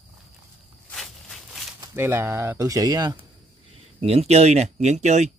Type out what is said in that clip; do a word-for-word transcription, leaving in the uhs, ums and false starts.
Đây là tử sĩ Nguyễn Chơi nè, Nguyễn Chơi.